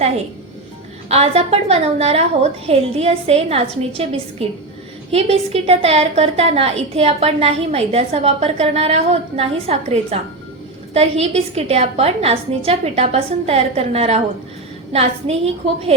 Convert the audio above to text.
आहे. आज आपण बनवणार आहोत हेल्दी असे नाचणीचे बिस्किट. ही बिस्किटं तयार करताना इथे आपण नाही मैद्याचा वापर करणार आहोत, नाही साखरेचा, तर ही बिस्किटे आपण नाचणीच्या पिठापासून तयार करणार आहोत. नाचणी ही खूप